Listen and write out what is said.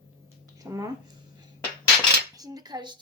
Tamam. Şimdi karıştırıyorum.